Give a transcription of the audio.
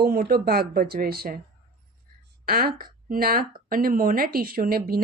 મોટો ભાગ ભજવે છે. આંખ, નાક અને મોંના ટિશ્યુને ભીના.